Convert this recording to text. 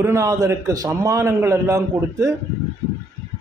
குருநாதருக்கு சம்மானங்கள் எல்லாம் கொடுத்து.